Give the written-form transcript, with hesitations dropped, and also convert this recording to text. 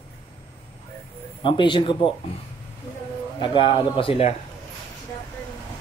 Ang patient ko po. Taga ano pa sila.